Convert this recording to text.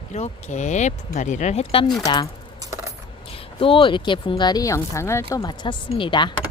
이렇게 분갈이를 했답니다. 또 이렇게 분갈이 영상을 또 마쳤습니다.